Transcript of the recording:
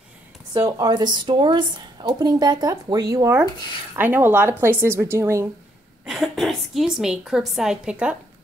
So are the stores opening back up where you are? I know a lot of places were doing, excuse me, curbside pickup.